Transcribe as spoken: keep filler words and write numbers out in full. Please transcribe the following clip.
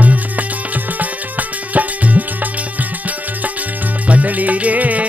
पतली रे।